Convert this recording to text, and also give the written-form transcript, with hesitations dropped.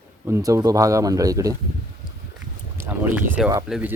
उंचवटो भाग हा मंडळी इकडे, त्यामुळे ही सेवा आपल्या विजे.